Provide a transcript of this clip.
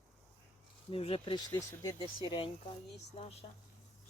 Ми вже прийшли сюди, де сіренька їсть наша.